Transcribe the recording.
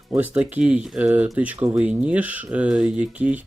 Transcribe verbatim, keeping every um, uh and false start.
Ось такий е, тичковий ніж, е, який